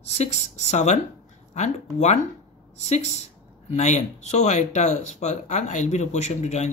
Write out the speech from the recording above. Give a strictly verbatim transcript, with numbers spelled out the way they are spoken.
six seven and one six nine. So I and I will be in a position to join.